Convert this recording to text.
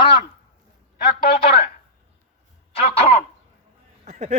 দাঁড়ান, এক পা উপরে, চোখ খুলুন।